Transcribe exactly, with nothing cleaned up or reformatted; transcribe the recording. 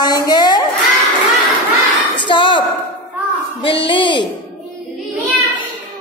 आएंगे। स्टॉप। बिल्ली।